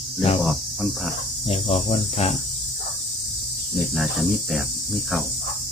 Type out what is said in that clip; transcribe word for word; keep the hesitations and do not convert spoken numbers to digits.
เลขออกวันพระ เลขออกวันพระ เลขน่าจะมีแปดมีเก้า